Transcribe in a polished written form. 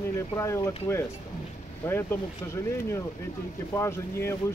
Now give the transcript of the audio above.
Правила квеста. Поэтому, к сожалению, эти экипажи не вышли.